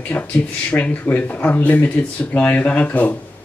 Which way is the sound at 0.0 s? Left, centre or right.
Centre.